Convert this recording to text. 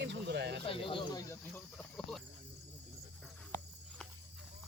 সুন্দর হয়।